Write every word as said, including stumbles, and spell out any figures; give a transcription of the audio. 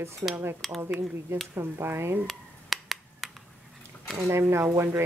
It smells like all the ingredients combined. And I'm now wondering.